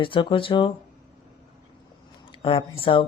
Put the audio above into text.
શકો છો. હવે આપણે સર્વ.